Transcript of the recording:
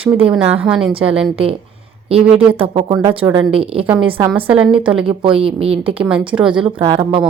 లక్ష్మీదేవిని ఆహ్వానించాలంటే ఈ వీడియో తప్పకుండా చూడండి. ఇక మీ సమస్యలన్నీ తొలగిపోయి మీ ఇంటికి మంచి రోజులు ప్రారంభం.